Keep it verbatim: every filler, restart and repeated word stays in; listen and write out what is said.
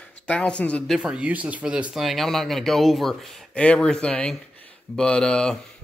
Thousands of different uses for this thing. I'm not gonna go over everything, but uh,